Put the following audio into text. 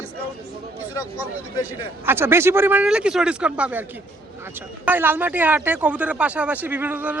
আচ্ছা, বেশি পরিমাণে নিলে কিছু ডিসকাউন্ট পাবে আর কি। আচ্ছা ভাই, লালমাটি হাটে কবুতরের পাশাপাশি বিভিন্ন ধরনের।